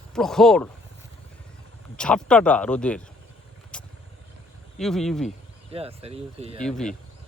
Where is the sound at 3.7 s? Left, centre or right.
Centre.